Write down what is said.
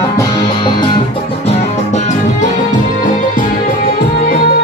(no speech)